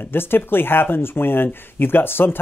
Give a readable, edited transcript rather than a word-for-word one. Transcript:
This typically happens when you've got some